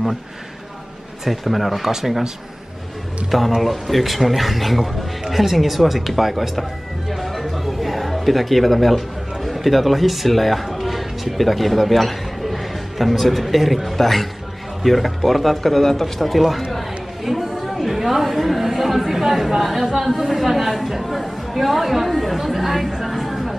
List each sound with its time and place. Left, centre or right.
1.2 s speech: centre
1.9 s speech: centre
3.3 s speech: centre
7.1 s music: centre
14.8 s speech: centre
16.7 s chatter: centre
20.0 s speech: centre
22.9 s chatter: centre